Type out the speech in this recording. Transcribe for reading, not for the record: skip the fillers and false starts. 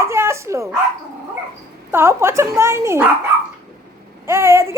যে আসলো, তাও পছন্দ হয়নি। এদিকে।